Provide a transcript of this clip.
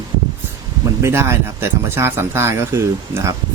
มันไม่ได้นะครับ แต่ธรรมชาติสรรสร้างก็คือนะครับ